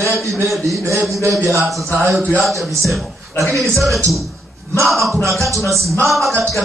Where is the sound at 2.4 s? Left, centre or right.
Centre.